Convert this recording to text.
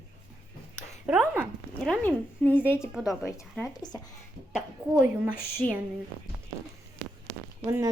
Ромі, мені здається, подобається гратися такою машиною. Вона.